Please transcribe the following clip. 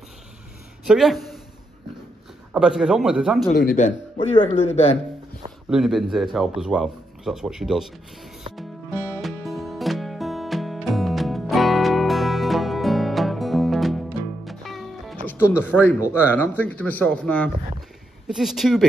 So yeah, I better get on with it, haven't I, Looney Bin? What do you reckon, Looney Bin? Looney Bin's here to help as well, because that's what she does. Just done the frame up there, and I'm thinking to myself now, it is too big.